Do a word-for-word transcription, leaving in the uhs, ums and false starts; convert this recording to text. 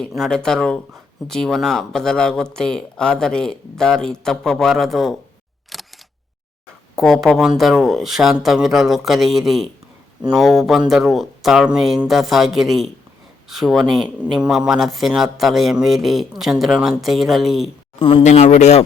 ನಡೆದರೂ ಜೀವನ ಬದಲಾಗುತ್ತೆ, ಆದರೆ ದಾರಿ ತಪ್ಪಬಾರದು. ಕೋಪ ಬಂದರೂ ಶಾಂತವಿರಲು ಕಲಿಯಿರಿ, ನೋವು ಬಂದರೂ ತಾಳ್ಮೆಯಿಂದ ಸಾಗಿರಿ. ಶಿವನೇ ನಿಮ್ಮ ಮನಸ್ಸಿನ ತಲೆಯ ಮೇಲೆ ಚಂದ್ರನಂತೆ ಇರಲಿ. ಮುಂದಿನ ವಿಡಿಯೋ.